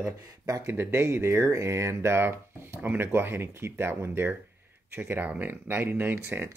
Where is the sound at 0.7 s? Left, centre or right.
Right.